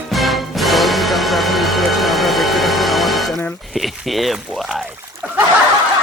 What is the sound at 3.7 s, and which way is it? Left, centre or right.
Speech, centre.